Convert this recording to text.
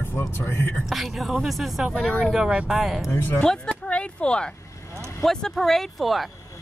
Floats right here. I know, this is so funny. We're going to go right by it. What's the parade for? What's the parade for?